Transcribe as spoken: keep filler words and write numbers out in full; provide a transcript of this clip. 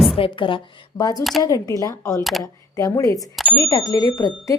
Subscribe करा, बाजूच्या घंटीला all करा. त्यामुळेच मी टाकलेले प्रत्येक.